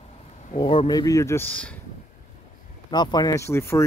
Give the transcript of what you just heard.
Or maybe you're just not financially free.